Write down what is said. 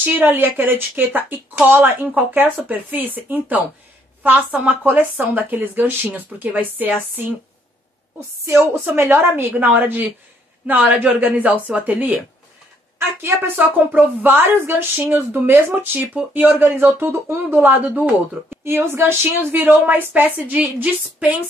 Tira ali aquela etiqueta e cola em qualquer superfície. Então, faça uma coleção daqueles ganchinhos, porque vai ser assim o seu melhor amigo na hora de organizar o seu ateliê. Aqui a pessoa comprou vários ganchinhos do mesmo tipo e organizou tudo um do lado do outro. E os ganchinhos virou uma espécie de dispensa.